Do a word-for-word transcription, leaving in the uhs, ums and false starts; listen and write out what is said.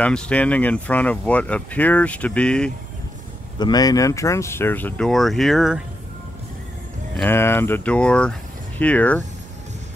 I'm standing in front of what appears to be the main entrance. There's a door here and a door here.